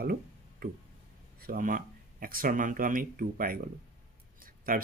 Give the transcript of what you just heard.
পালোঁ 2। চ' আমাৰ এক্সৰ মানটো আমি 2 পাই গ'লোঁ। তাৰপিছত।